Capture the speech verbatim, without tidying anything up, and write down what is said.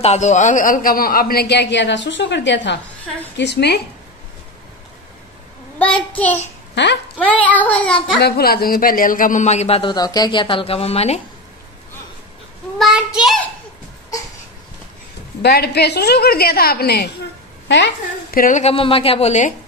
बता दो अल, अलका आपने क्या किया था? सुसु कर दिया था? हाँ। किसमें? बच्चे। हाँ? मैं मैं भुला दूंगी, पहले अलका मम्मा की बात बताओ, क्या किया था अलका मम्मा ने? बच्चे। बेड पे सुसु कर दिया था आपने, हैं? फिर अलका मम्मा क्या बोले?